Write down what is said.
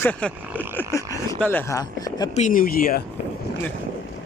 นั่นแหละค่ะ Happy New Year เนี่ย